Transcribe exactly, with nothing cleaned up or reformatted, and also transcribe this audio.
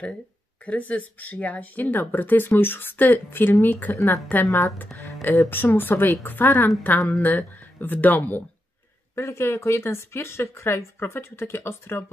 Kryzys przyjaźni. Dzień dobry, to jest mój szósty filmik na temat przymusowej kwarantanny w domu. Belgia jako jeden z pierwszych krajów wprowadził takie ostre